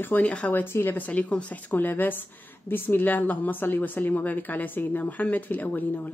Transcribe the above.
اخواني اخواتي، لاباس عليكم؟ صحتكم لاباس؟ بسم الله، اللهم صل وسلم وبارك على سيدنا محمد في الأولين.